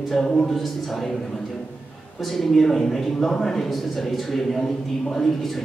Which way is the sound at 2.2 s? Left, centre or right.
Centre.